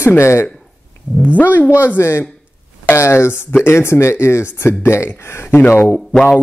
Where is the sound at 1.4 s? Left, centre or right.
Left.